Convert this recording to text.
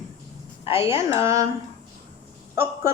Ayan o. Okra.